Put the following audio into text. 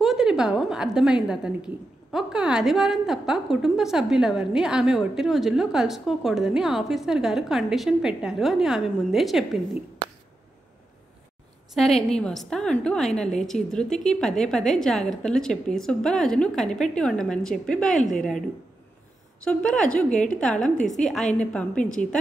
కూతురి భావం అర్థమైంది అతనికి. ఒక్క ఆదివారం తప్ప కుటుంబ సభ్యులెవరిని ఆమె ఒట్టి రోజుల్లో కలుసుకోకూడదని ఆఫీసర్ గారు కండిషన్ పెట్టారు అని ఆమె ముందే చెప్పింది. సరే నీ వస్తా అంటూ ఆయన లేచి ధృతికి పదే పదే జాగ్రత్తలు చెప్పి సుబ్బరాజును కనిపెట్టి ఉండమని చెప్పి బయలుదేరాడు. సుబ్బరాజు గేటు తాళం తీసి ఆయన్ని పంపించి.